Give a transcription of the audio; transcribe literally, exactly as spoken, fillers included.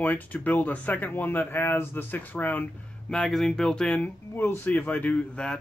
Point to build a second one that has the six round magazine built in. We'll see if I do that.